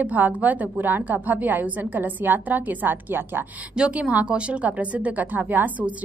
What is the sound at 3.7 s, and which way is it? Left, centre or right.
A woman's voice, centre.